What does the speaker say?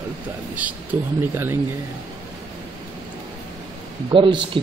48। तो हम निकालेंगे गर्ल्स की।